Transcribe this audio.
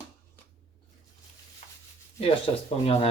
I jeszcze wspomniane.